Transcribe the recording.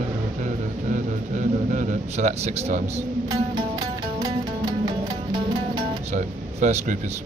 So that's 6 times. So first group is